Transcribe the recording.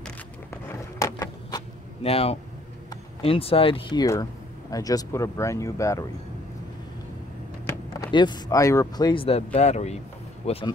Now, inside here, I just put a brand new battery. If I replace that battery with an